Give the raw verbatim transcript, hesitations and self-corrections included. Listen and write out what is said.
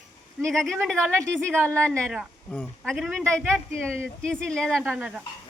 నీకు అగ్రిమెంట్ కావాలన్నా టీసీ కావాలన్నా అన్నారు. అగ్రిమెంట్ అయితే టీసీ లేదంటున్నారు.